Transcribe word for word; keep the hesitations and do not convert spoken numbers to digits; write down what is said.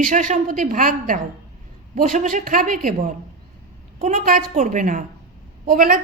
বিষয় সম্পত্তি ভাগ দাও, বসে বসে খাবে কেবল, কোনো কাজ করবে না। ওবেলা।